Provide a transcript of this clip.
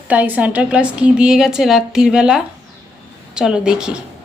তাই Santa Claus কি দিয়ে গেছে রাত্রির বেলা, চলো দেখি।